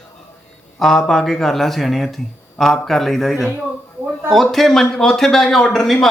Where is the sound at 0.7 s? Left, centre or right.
Centre.